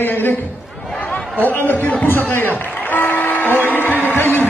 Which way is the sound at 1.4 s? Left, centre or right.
Left.